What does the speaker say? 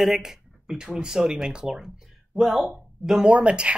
Between sodium and chlorine? Well, the more